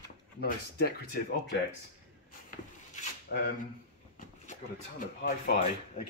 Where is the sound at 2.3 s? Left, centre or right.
Left.